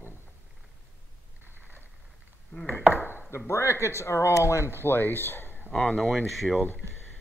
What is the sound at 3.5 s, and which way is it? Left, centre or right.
Speech, left.